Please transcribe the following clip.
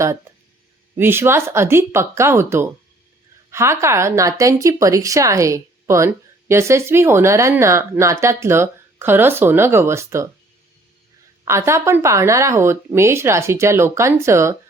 विश्वास अधिक पक्का होतो. हा काळ नात्यांची परीक्षा आहे, पण यशस्वी होणाऱ्यांना नात्यातलं खरं सोनं गवसतं. आता आपण पाहणार आहोत मेष राशीच्या लोकांचं.